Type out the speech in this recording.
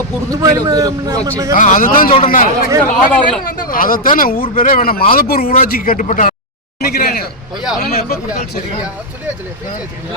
அதுதான் சொல்றேன் நான். அதைத்தான் நான் ஊர் பேரே வேணாம், மாதப்பூர் ஊராட்சிக்கு கட்டுப்பட்ட நினைக்கிறாங்க. நம்ம எப்ப கொடுத்தாலும் சரி.